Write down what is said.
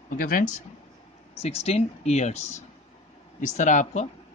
Okay friends, 16 years इस तरह आपको।